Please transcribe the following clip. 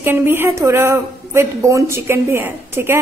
Chicken भी है, थोड़ा with bone chicken भी है, ठीक है।